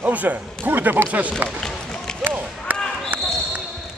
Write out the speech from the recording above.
Dobrze, kurde, poprzeczka.